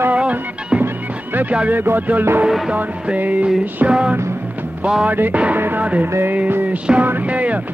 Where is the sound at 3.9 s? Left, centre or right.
Centre.